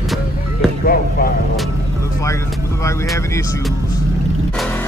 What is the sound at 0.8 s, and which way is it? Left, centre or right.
Music, left.